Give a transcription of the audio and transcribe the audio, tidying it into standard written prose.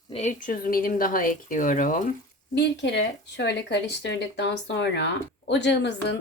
Ve 300 milim daha ekliyorum. Bir kere şöyle karıştırdıktan sonra ocağımızın